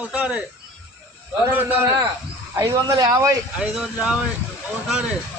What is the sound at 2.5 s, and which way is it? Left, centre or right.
Speech, right.